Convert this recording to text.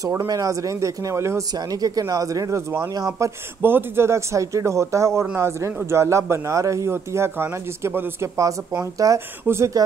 में नाजरीन देखने वाले हो सियानी के नाजरीन रिजवान यहाँ पर बहुत ही ज़्यादा एक्साइटेड होता है और नाजरीन उजाला बना रही होती है खाना, जिसके बाद उसके पास पहुँचता है, उसे।